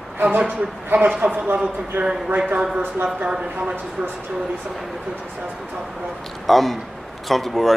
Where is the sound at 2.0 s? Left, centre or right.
Right.